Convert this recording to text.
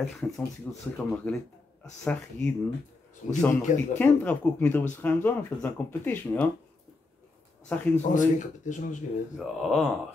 עטליכע און 20 יאר צוריק האבן נאך געלעבט אסאך אידן וואס האבן נאך געקענט רב קוק מיט רבי יוסף חיים זאנענפעלד, זיין competition, יא? אסאך אידן. אה, ס'געווען competition? האב נישט געוואוסט. יא.